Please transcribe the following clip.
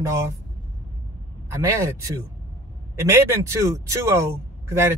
Off. I may have had two. It may have been 2-0, because I had a